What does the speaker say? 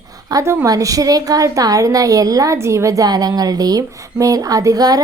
അത് മനുഷ്യരെക്കാൾ താഴ്ന്ന എല്ലാ ജീവജാലങ്ങളുടെയും മേൽ അധികാരം.